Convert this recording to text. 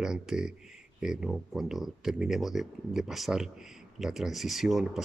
Durante, no, cuando terminemos de pasar la transición.